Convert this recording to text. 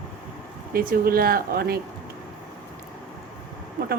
লিচুগুলা অনেক মোটামুটি।